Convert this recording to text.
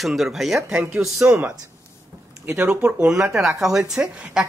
সুন্দর ভাইয়া, thank you so much. এটার উপর ওড়নাটা রাখা হয়েছে।